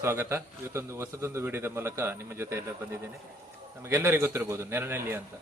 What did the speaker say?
ಸ್ವಾಗತ. ಇವತ್ತೊಂದು ಹೊಸದೊಂದು ವಿಡಿಯೋದ ಮೂಲಕ ನಿಮ್ಮ ಜೊತೆ ಎಲ್ಲ ಬಂದಿದ್ದೇನೆ. ನಮಗೆಲ್ಲರಿಗೂ ಗೊತ್ತಿರಬಹುದು ನೆರನೆಲ್ಲಿ ಅಂತ.